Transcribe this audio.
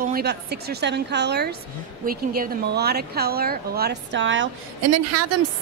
Only about 6 or 7 colors. We can give them a lot of color, a lot of style, and then have them